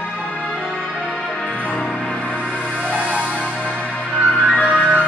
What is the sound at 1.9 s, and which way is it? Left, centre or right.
Music, centre.